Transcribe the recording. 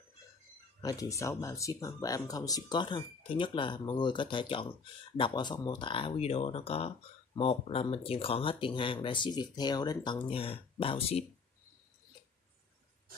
2,6 triệu bao ship ha, và em không ship code ha. Thứ nhất là mọi người có thể chọn đọc ở phần mô tả video, nó có một là mình chuyển khoản hết tiền hàng để ship Viettel đến tận nhà bao ship.